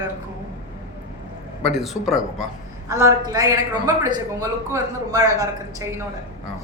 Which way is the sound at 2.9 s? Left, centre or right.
Centre.